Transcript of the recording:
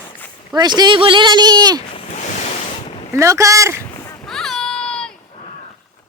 वैष्णवी बोले ना नी लवकर.